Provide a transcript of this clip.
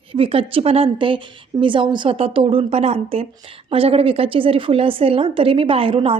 विकतची पण आणते, मी जाऊन स्वतः तोडून पण आणते. माझ्याकडे विकतची जरी फुलं असेल ना तरी मी बाहेरून.